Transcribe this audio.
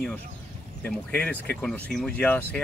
De mujeres que conocimos ya hace